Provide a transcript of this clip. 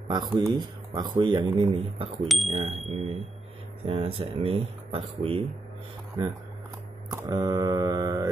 Pakhui yang ini nih, pakhui. Nah, ini ya, saya ini pakhui. Nah,